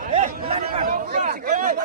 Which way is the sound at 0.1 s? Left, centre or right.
Centre.